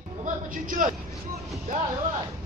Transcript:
Давай по чуть-чуть. Да, давай.